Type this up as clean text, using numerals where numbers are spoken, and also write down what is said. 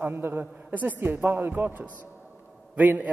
Andere. Es ist die Wahl Gottes, wen er